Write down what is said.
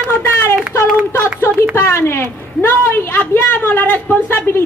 Dare solo un tozzo di pane, noi abbiamo la responsabilità.